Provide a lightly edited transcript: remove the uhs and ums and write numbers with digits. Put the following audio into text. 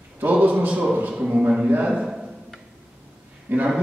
Todos nosotros como humanidad, en algún